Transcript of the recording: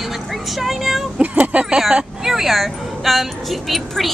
Are you shy now? Here we are. Here we are. He'd be pretty